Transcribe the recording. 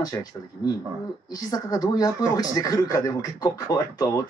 が来た時に、石坂がどういうアプローチで来るかでも結構変わると思っ